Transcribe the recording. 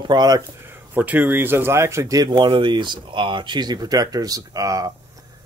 Product for two reasons. I actually did one of these cheesy projectors.